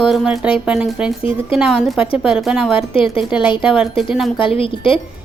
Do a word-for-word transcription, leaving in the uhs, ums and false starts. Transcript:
ஒரு முறை ட்ரை பண்ணுங்கள் ஃப்ரெண்ட்ஸ். இதுக்கு நான் வந்து பச்சை பருப்பை நான் வறுத்து எடுத்துக்கிட்டு லைட்டாக வறுத்துட்டு நம்ம கழுவிக்கிட்டு.